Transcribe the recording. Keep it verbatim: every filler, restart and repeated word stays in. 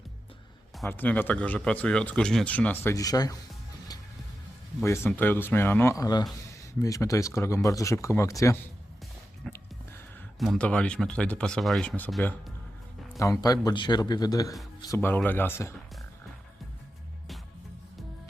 Ale to nie dlatego, że pracuję od godziny trzynastej dzisiaj, bo jestem tutaj od ósmej rano, ale mieliśmy tutaj z kolegą bardzo szybką akcję. Montowaliśmy tutaj, dopasowaliśmy sobie downpipe, bo dzisiaj robię wydech w Subaru Legacy.